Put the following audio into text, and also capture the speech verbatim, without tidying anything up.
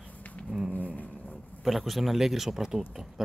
Mm, per la questione Allegri soprattutto.